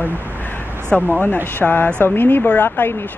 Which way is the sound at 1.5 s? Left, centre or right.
Left.